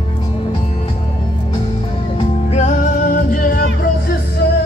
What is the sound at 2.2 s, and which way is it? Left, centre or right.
Music, left.